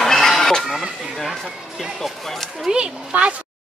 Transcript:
ตกนะมันกินนะถ้าเคียงตกไป อุ้ยปลา